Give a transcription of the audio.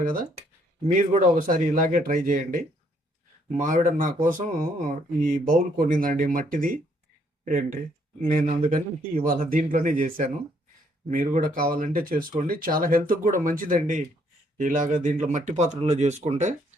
కదా, మీరు కూడా ఒకసారి ఇలాగే ట్రై చేయండి. మా ఆవిడ నా కోసం ఈ బౌల్ కొనిందండి, మట్టిది. ఏంటి, నేను అందుకని ఇవాళ దీంట్లోనే చేశాను. మీరు కూడా కావాలంటే చేసుకోండి, చాలా హెల్త్కి కూడా మంచిదండి ఇలాగ దీంట్లో మట్టి పాత్రలో చేసుకుంటే.